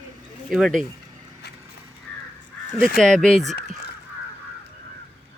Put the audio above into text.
ഇവിടെയും. ഇത് കാബേജ്.